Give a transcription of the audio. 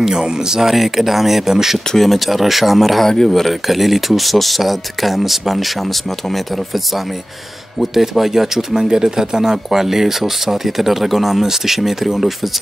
ዛሬ ቅዳሜ በምሽቱ የመጨረሻ መርሃ ግብር ከሌሊቱ 3 ሰዓት ከ5 በ1500 ሜትር ፍጻሜ ውጤት ባያችሁት መንገድ ተጠናቋል። ይህ 3 ሰዓት የተደረገውን 5000 ሜትር የወንዶች ፍጻሜ።